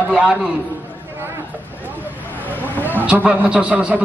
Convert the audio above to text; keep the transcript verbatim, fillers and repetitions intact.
Ari coba mengecoh salah satu.